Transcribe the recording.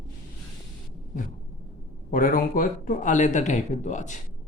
পরের অঙ্ক একটু আলাদা টাইপের দেওয়া আছে।